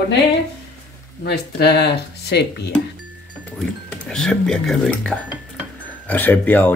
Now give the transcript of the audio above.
Poner nuestra sepia. Uy, la sepia, qué rica. La sepia.